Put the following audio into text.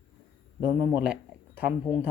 โดนมาหมดแหละทำพงท